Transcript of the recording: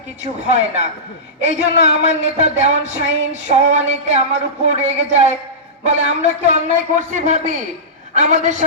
কিছু হয় না। এই জন্য আমার নেতা দেওয়ান শাহীন সহ অনেকে আমার উপর রেগে যায়, বলে আমরা কি অন্যায় করছি ভাবি? আমাদের।